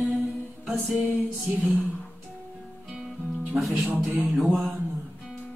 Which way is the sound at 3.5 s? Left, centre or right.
Centre.